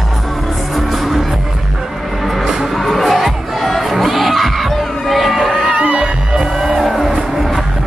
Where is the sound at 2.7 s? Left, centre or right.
Centre.